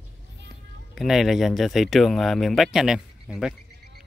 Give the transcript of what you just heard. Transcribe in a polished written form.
Cái này là dành cho thị trường miền Bắc nha anh em, miền Bắc.